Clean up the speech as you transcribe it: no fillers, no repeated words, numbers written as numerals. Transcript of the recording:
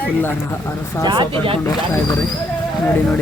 Full ಹರಸಾಹಸ ಪಡ್ಕೊಂಡು ಹೋಗ್ತಾ ಇದ್ದಾರೆ. ನೋಡಿ ನೋಡಿ.